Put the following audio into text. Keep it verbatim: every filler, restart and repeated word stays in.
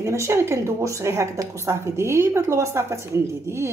ماشي غير كندوش غير هكذاك وصافي، ديما الوصفات عندي. ديما.